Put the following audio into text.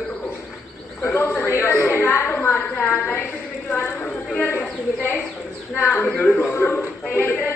Το κόψατε, ήταν για τα άτομα, για τα 6 LGBTQ άτομα που θα πήγαιναν οι καθηγητές να επιδιωχθούν ελεύθερα.